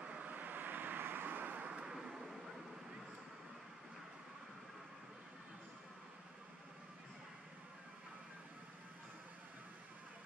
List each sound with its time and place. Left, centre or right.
0.0 s vehicle: right
0.3 s vehicle: right
1.7 s vehicle: right
2.0 s a sound: centre